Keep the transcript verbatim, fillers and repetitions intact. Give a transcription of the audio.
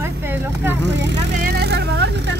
Este, los cascos, y en cambio allá en El Salvador sí están.